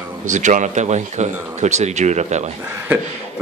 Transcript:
Was it drawn up that way? No. Coach said he drew it up that way.